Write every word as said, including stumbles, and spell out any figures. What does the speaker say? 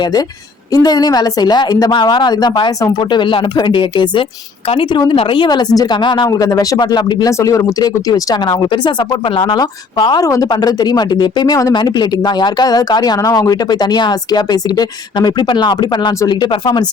இந்த இதுலயும் வேலை செய்யல. இந்த வாரம் அதுக்கு தான் பாயசம் போட்டு வெளில அனுப்ப வேண்டிய கேஸ். கனித்திரு வந்து நிறைய வேலை செஞ்சிருக்காங்க. ஆனா அவங்களுக்கு அந்த விஷ பாட்டில் அப்படி இப்படிலாம் சொல்லி ஒரு முத்திரையை குத்தி வச்சுட்டாங்க. நான் அவங்களுக்கு பெருசா சப்போர்ட் பண்ணல. ஆனாலும் பாரு வந்து பண்றது தெரிய மாட்டேங்குது. எப்பயுமே வந்து மேனிப்புலேட்டிங் தான். யாருக்காவது ஏதாவது காரியம் ஆனா அவங்க கிட்ட போய் தனியா ஹஸ்கியா பேசிக்கிட்டு நம்ம இப்படி பண்ணலாம் அப்படி பண்ணலாம்னு சொல்லிட்டு பர்ஃபார்மன்ஸ்.